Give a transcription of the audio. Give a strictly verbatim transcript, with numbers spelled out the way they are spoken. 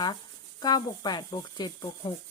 เก้าบวกแปดบวกเจ็ดบวกหก